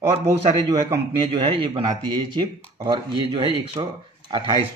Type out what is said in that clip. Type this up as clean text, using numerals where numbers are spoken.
और बहुत सारे जो है कंपनियां जो है ये बनाती है ये चिप। और ये जो है 128।